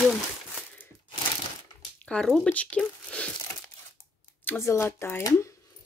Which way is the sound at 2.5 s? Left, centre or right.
Left.